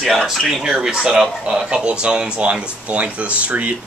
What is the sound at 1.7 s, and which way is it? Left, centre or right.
Speech, right.